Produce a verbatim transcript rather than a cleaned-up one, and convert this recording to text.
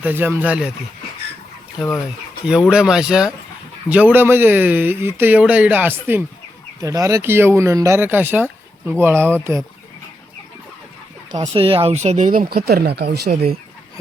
तर जम झाल्या ती. हे बघा, एवढ्या माश्या जेवढ्या म्हणजे इथं एवढ्या इडा असतील त्या डायरेक्ट येऊन आणि डायरेक्ट अशा गोळा होत्यात. तर असं हे औषध एकदम खतरनाक औषध आहे.